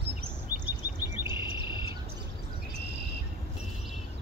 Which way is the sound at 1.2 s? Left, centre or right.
Centre.